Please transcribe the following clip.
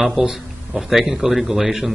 Examples of technical regulation.